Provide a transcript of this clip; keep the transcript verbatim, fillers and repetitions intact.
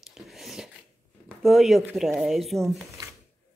Poi ho preso.